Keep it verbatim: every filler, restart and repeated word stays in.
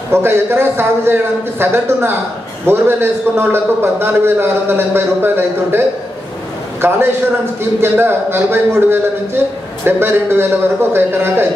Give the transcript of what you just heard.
ఒక ఎకరా సాగు చేయడానికి సగటున బోర్వెల్ వేసుకున్న వాళ్లకు పద్నాలుగు వేల ఆరు వందల ఎనభై రూపాయలు అవుతుంటే, కాళేశ్వరం స్కీమ్ కింద నలభై మూడు వేల నుంచి డెబ్బై రెండు వేల వరకు ఒక ఎకరాకి.